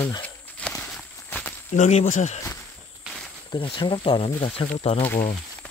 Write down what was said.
능이버섯 그냥 생각도 안 합니다. 생각도 안 하고.